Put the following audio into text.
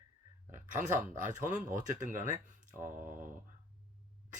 감사합니다. 저는 어쨌든 간에.